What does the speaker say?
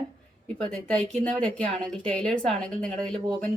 ഇപ്പോൾ തയ്ക്കുന്നവരൊക്കെ ആണെങ്കിൽ, ടൈലേഴ്സ് ആണെങ്കിൽ നിങ്ങളുടെ കയ്യിൽ ബോബൻ